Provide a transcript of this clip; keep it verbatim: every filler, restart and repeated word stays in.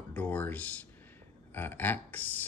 Outdoors uh, axe.